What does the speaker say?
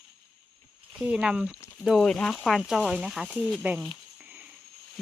ที่นำโดยนะคะควานจอยนะคะ ที่แบ่ง